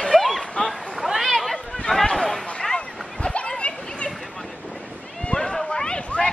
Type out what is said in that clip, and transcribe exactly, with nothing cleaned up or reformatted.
Huh?